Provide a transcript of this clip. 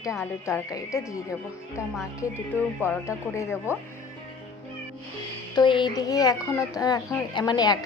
এটা আলুর তরকারিটা দিয়ে দেবো। তা মাকে দুটো পরোটা করে দেবো। তো এইদিকে এখন মানে।